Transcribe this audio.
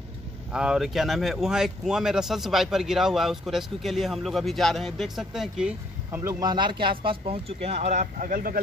और क्या नाम है, वहाँ एक कुआं में रसल्स वाइपर गिरा हुआ है, उसको रेस्क्यू के लिए हम लोग अभी जा रहे हैं। देख सकते हैं कि हम लोग महनार के आसपास पहुंच चुके हैं और आप अगल बगल।